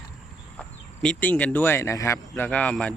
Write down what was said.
meeting กันด้วยนะครับ แล้วก็มา